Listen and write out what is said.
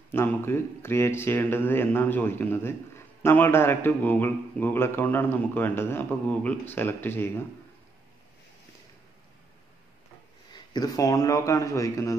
നമുക്ക് ക്രിയേറ്റ് ചെയ്യേണ്ടത് എന്നാണ് ചോദിക്കുന്നത്. നമ്മൾ ഡയറക്റ്റ് ഗൂഗിൾ അക്കൗണ്ടാണ് നമുക്ക് വേണ്ടത്. അപ്പോൾ ഗൂഗിൾ സെലക്ട് ചെയ്യുക. ഇത് ഫോൺ ലോക്കാണ് ചോദിക്കുന്നത്.